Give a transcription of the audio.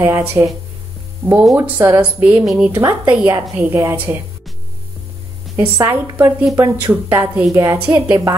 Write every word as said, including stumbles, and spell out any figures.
થયા છે. બહુ જ સરસ બે મિનિટમાં તૈયાર થઈ ગયા છે. એ સાઈડ પરથી પણ છૂટા થઈ ગયા છે, એટલે.